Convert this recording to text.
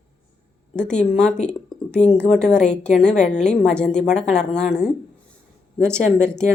ഇത് തിമ്മ പിങ്ക് മറ്റു വെറൈറ്റിയാണ്. വെള്ളയും മജന്തയും പാടെ കലർന്നതാണ്. ഇതൊരു ചെമ്പരത്തിയാണ്.